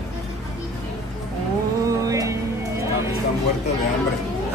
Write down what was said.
Uy. Está muerto de hambre.